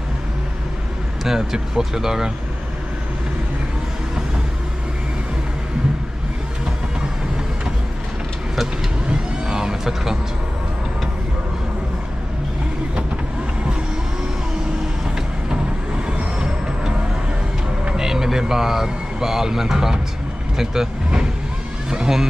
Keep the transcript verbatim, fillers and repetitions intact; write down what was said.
Nej, typ två, tre dagar. Fett. Ja, men fett skönt. Nej, men det är bara, bara allmänt skönt. Jag tänkte, hon.